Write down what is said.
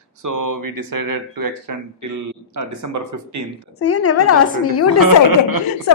So we decided to extend till December 15th. So you never asked me, you decided. So.